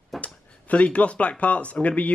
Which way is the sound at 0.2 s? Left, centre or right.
Left.